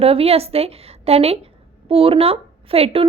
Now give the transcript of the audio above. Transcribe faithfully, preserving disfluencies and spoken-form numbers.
रवी असते त्याने पूर्ण फेटून.